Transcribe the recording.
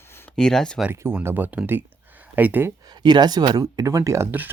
ఈ రాశి వారికి ఉండబోతుంది. అయితే ఈ రాశి వారు ఎటువంటి అదృష్ట